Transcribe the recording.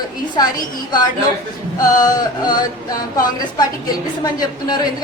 ఈసారి ఈ వార్డులో కాంగ్రెస్ పార్టీ గెలిపిస్తామని చెప్తున్నారు. ఎందుకంటే